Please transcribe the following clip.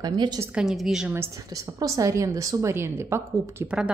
Коммерческая недвижимость, то есть вопросы аренды, субаренды, покупки, продажи.